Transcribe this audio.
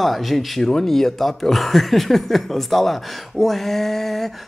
Gente, ironia, tá? Pelo amor de Deus, tá lá. Ué,